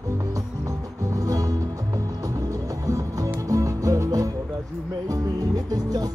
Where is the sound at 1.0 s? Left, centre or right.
Right.